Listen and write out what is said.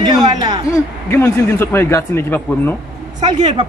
Gen moun si m di m sot manje gratine ki pap kwè m non. Sa l genyen l pap.